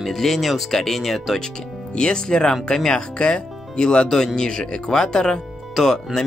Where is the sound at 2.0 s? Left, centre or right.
Left.